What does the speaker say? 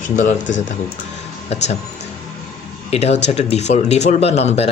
সুন্দর লাগতেছে, থাকুক। আচ্ছা, এটা হচ্ছে একটা ডিফল্ট বা নন।